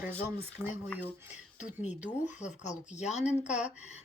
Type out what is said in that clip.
Разом з книгою «Тут мій дух» Левка Лук'яненка.